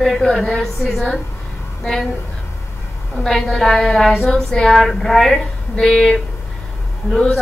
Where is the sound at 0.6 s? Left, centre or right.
Centre.